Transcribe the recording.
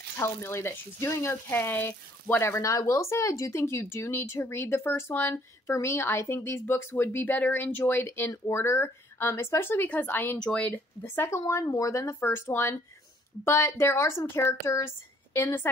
Tell Millie that she's doing okay, whatever. Now, I will say I do think you do need to read the first one. For me, I think these books would be better enjoyed in order, especially because I enjoyed the second one more than the first one. But there are some characters in the